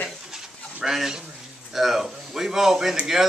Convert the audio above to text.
Brandon. We've all been together.